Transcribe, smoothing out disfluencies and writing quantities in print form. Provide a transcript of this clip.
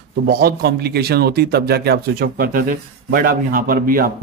तो बहुत कॉम्प्लिकेशन होती तब जाके आप स्विच ऑफ करते थे, बट अब यहाँ पर भी आपको।